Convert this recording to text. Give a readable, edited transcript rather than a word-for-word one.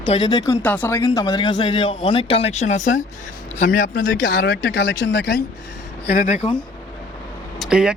তো এই যে দেখুন, তাছাড়া কিন্তু আমাদের কাছে এই যে অনেক কালেকশন আছে। আমি আপনাদেরকে আরও একটা কালেকশন দেখাই। এটা দেখুন, এই।